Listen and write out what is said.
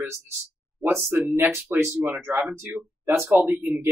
Business, what's the next place you want to drive them to? That's called the